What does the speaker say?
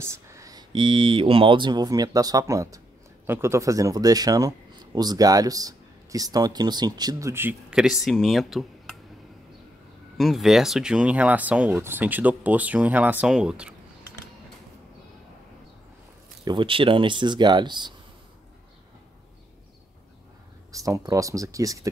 E o mau desenvolvimento da sua planta. Então o que eu estou fazendo? Eu vou deixando os galhos que estão aqui no sentido de crescimento inverso de um em relação ao outro, sentido oposto de um em relação ao outro. Eu vou tirando esses galhos que estão próximos aqui, esse aqui tá